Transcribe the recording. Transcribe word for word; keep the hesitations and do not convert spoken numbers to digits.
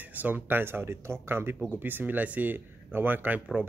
Sometimes I dey talk am, people go be see me like say na one kind problem.